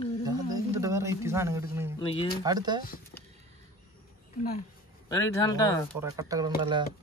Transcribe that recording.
എന്തിട്ട് വെറൈറ്റി സാധനം എടുക്കണേ? അടുത്ത വെറൈറ്റി സാധനം. കൊറേ കട്ടകളുണ്ടല്ലോ.